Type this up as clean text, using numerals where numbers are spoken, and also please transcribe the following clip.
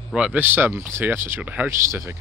Right, this theatre's got the heritage certificate.